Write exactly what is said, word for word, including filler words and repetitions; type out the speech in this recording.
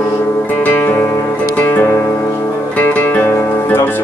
Там все.